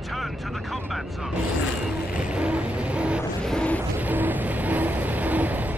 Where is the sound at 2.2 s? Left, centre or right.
Centre.